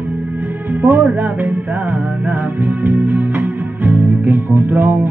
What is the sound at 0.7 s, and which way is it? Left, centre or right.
Music, right.